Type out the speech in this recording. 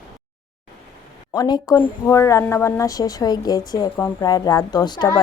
অনেকক্ষণ পর রান্নাবান্না শেষ হয়ে গিয়েছে, এখন প্রায় রাত 10টা।